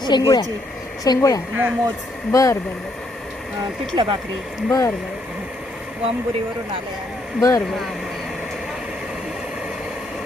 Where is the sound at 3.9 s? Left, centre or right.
Right.